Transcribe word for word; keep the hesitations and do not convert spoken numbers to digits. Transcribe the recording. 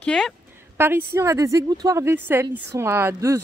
Ok. Par ici, on a des égouttoirs vaisselle. Ils sont à deux.